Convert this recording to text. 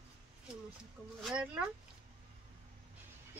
Vamos a acomodarlo.